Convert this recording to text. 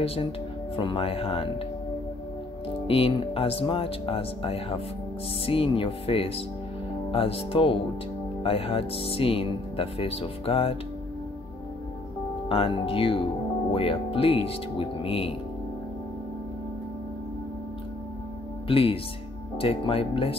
Present from my hand. In as much as I have seen your face, as thought I had seen the face of God, and you were pleased with me. Please take my blessing.